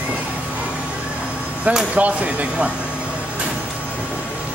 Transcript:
It's not gonna cost anything. Come on.